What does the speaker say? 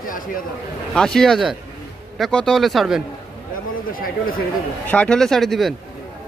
80,000। এটা কত হলে ছাড়বেন? 60 হলে ছাড়ে দিবেন।